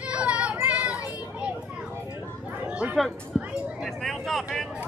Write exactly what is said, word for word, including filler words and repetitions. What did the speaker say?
Three, two. Hey, stay on top, Henry.